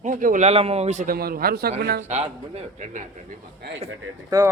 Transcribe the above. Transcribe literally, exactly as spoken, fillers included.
શું કેવું લાલા મામા વિશે તમારું? સારું શાક બનાવે? શાક બનાવે ટનાટન, એમાં કાંઈ ઘટે નહીં. તો.